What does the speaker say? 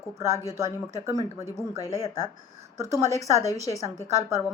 खूप राग येतो आणि मग त्या कमेंटमध्ये भुंकायला येतात. तर तुम्हाला एक साधा विषय सांगते. काल परवा.